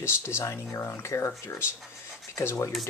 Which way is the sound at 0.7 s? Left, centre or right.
Left.